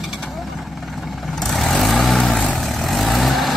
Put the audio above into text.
(no speech)